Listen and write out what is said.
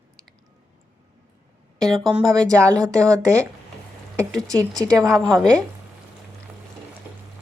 এরকমভাবে জাল হতে হতে একটু চিটচিটে ভাব হবে।